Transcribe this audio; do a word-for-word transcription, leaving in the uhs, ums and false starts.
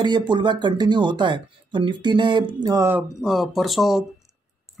ये pull back continue होता है तो निफ्टी ने परसों।